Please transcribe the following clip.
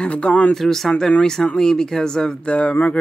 I've gone through something recently because of the Mercury.